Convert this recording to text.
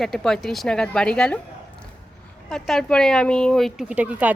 4:35 নাগাদ বাড়ি গেল। আর তারপরে আমি ওই টুকিটাকি কাজ।